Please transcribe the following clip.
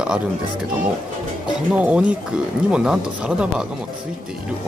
あるんですけども、このお肉にもなんとサラダバーがもうついているお